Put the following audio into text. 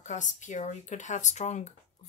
Cusp here, or you could have strong